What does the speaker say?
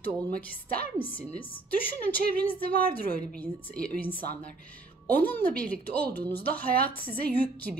Olmak ister misiniz? Düşünün, çevrenizde vardır öyle bir insanlar. Onunla birlikte olduğunuzda hayat size yük gibi.